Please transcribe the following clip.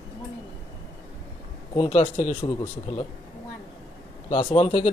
মনে নেই। কোন ক্লাস থেকে শুরু করছো খেলা? 1। ক্লাস 1 থেকে।